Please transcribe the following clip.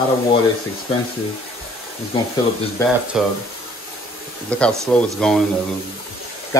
Lot of water, it's expensive. It's gonna fill up this bathtub. Look how slow it's going.